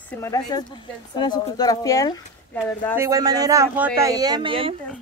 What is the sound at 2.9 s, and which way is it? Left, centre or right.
Speech, centre.